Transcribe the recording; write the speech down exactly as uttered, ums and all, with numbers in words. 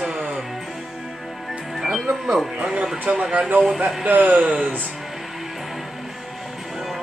Pandemonium. I'm gonna pretend like I know what that does.